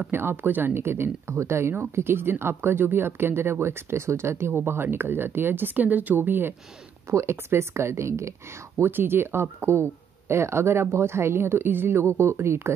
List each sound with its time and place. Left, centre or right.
0.1 s speech: right
7.1 s speech: right